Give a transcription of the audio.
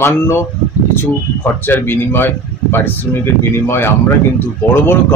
সামান্য কিছু খরচার বিনিময়, পারিশ্রমিকের বিনিময়ে আমরা কিন্তু বড় বড়।